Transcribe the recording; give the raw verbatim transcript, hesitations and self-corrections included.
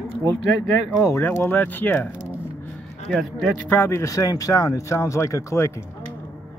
Well, that, that, oh, that, well, that's, yeah. Yeah, that's probably the same sound. It sounds like a clicking.